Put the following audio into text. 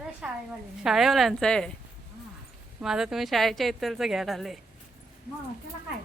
शाळेवाले. शाळेवाल्यांचं आहे. माझं तुम्ही शाळेच्या इथलचं घ्यायला आले. मग त्याला काय?